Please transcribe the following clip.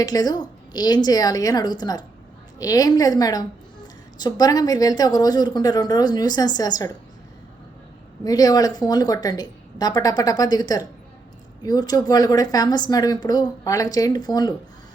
చేయట్లేదు, ఏం చేయాలి అని అడుగుతున్నారు. ఏం లేదు మేడం, శుభ్రంగా మీరు వెళ్తే ఒక రోజు ఊరుకుంటే 2 రోజులు న్యూసెన్స్ చేస్తాడు. మీడియా వాళ్ళకి ఫోన్లు కొట్టండి, టప టప టప దిగుతారు. యూట్యూబ్ వాళ్ళు కూడా ఫేమస్ మేడం ఇప్పుడు, వాళ్ళకి చేయండి ఫోన్లు.